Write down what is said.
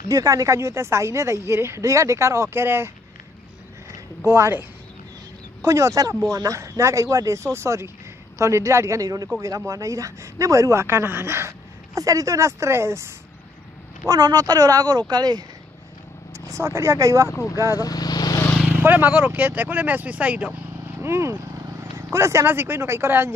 Ndiũĩ kana nĩ kanyuĩte cai nĩ thaa 2, ndĩiga ndĩkarokere ngware kũnyotera mwana na ngaigua ndĩ so sorry tondũ nĩ ndĩrariganĩirwo nĩ kũgĩra mwana ira. Nĩ mweri wa kanana, aciari twĩna stress. Wona ona ũtarĩ ũragũrũka rĩ, cokeria Ngai waku ngatho. Kũrĩ magũrũkĩte, kũrĩ me suicidal. Kũrĩ ciana cikũinũka ikore.